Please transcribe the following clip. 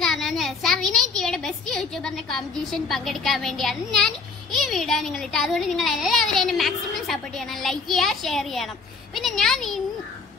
കാരണം എന്ന് വെച്ചാൽ റിനൈ ടിവിയുടെ ബെസ്റ്റ് യൂട്യൂബറിന്റെ കോമ്പറ്റീഷൻ പങ്കെടുക്കാൻ വേണ്ടിയാണ് ഞാൻ ഈ വീഡിയോ നിങ്ങളിട്ട്. അതുകൊണ്ട് നിങ്ങൾ എല്ലാവരും എന്നെ മാക്സിമം സപ്പോർട്ട് ചെയ്യണം, ലൈക്ക് ചെയ്യുക, ഷെയർ ചെയ്യണം. പിന്നെ ഞാൻ